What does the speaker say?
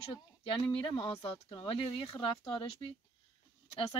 شد، یعنی میرم آزاد کنم، ولی ریخ رفتارش بی اصلا.